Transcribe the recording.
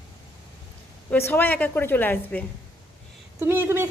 এবার সবাই এক এক করে চলে আসবে। তুমি তুমি।